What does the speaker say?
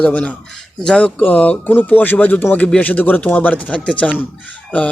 যাবে না। যাই হোক, কোনো প্রবাসী ভাই যদি তোমাকে বিয়ের সাথে করে তোমার বাড়িতে থাকতে চান।